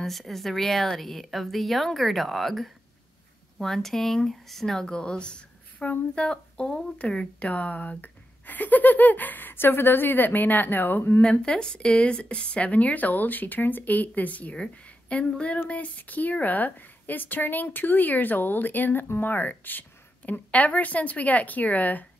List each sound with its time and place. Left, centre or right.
0.0 s a woman's voice: centre; by 11.1 s left
11.4 s speech: centre; by 22.0 s left